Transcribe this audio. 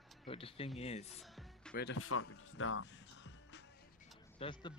But the thing is, where the fuck would you start? That's the